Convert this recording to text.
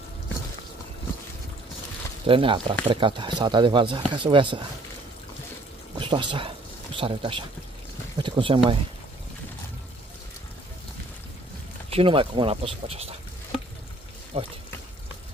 Trebuie neapărat frecată salata de varză ca să vă iasă gustoasă cu sare, uite așa. Uite cum se mai... Și numai cu mâna poți să faci asta. Uite.